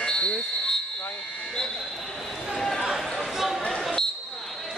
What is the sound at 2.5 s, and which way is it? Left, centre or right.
Basketball bounce, centre.